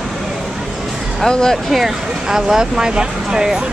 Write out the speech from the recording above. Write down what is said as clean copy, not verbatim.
Oh, look here. I love my Bocatria.